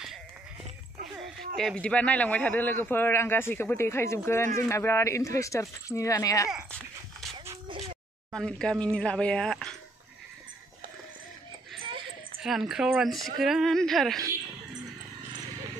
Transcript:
दे बिदिबा नायलांबाय थादो लोगोफोर, आं गासैखौबो देखायजोबगोन। जोंना बिराद इन्टारेस्टार पिकनिक जानाया। गामिनि लामाया रानख्राव रानसि गोरानथार।